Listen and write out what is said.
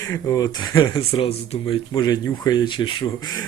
От, зразу думають, може, нюхає чи що.